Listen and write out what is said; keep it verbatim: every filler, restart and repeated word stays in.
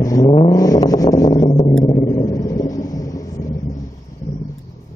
(no speech)